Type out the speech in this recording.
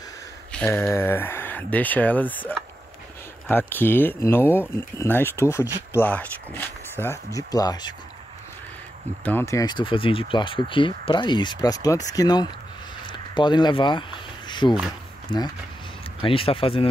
Deixa elas aqui na estufa de plástico, certo? De plástico. Então tem a estufazinha de plástico aqui para isso, para as plantas que não podem levar chuva, né? A gente está fazendo